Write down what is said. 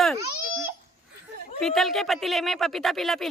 पीतल के पतीले में पपीता पीला पीला.